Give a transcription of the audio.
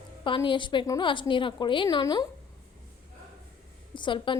ಪಾನಿ ಎಷ್ಟು ಬೇಕು ನೋಡು ಅಷ್ಟು ನೀರು ಹಾಕ್ಕೊಳ್ಳಿ. ನಾನು ಸ್ವಲ್ಪ.